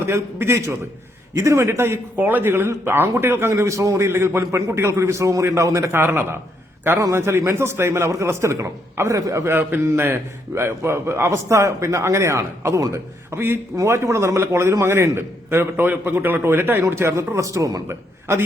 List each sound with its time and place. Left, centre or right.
0.0 s speech: right
5.9 s speech: right
9.5 s speech: right
17.8 s speech: right